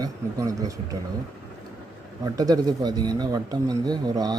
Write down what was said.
முக்கோணத்தில் சுற்றளவு. வட்டத்தை எடுத்து பார்த்தீங்கன்னா வட்டம் வந்து ஒரு